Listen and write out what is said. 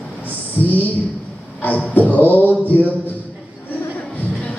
See, I told you.